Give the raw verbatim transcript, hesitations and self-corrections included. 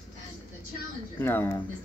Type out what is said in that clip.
And the challenger No.